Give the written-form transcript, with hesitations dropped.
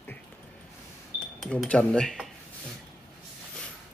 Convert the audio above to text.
Nhôm trần đây.